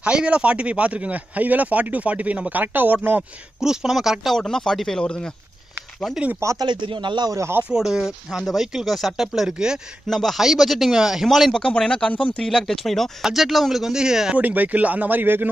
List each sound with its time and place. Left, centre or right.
0.0 s speech: right
2.5 s speech: right
3.6 s speech: centre
4.4 s speech: centre
6.4 s speech: right
7.7 s speech: centre
10.0 s speech: centre
10.4 s speech: centre
11.5 s speech: centre
12.4 s speech: centre
14.3 s speech: right